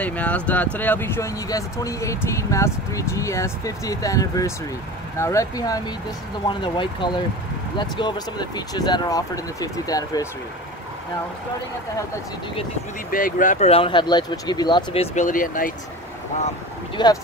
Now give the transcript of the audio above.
Mazda. Today I'll be showing you guys the 2018 Mazda 3 GS 50th anniversary. Now right behind me, this is the one in the white color. Let's go over some of the features that are offered in the 50th anniversary. Now starting at the headlights, you do get these really big wraparound headlights which give you lots of visibility at night. We do have